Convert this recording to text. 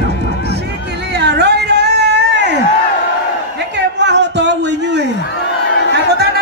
Shikilia Ruiru. Eke mwahota ũguo inyuĩ.